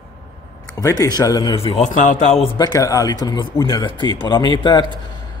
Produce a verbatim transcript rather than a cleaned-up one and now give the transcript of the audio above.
A vetés ellenőrző használatához be kell állítanunk az úgynevezett C paramétert.